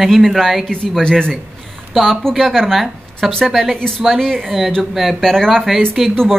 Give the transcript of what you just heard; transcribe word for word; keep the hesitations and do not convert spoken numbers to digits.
नहीं मिल रहा है किसी वजह से, तो आपको क्या करना है, सबसे पहले इस वाली जो पैराग्राफ है इसके एक दो वर्ड।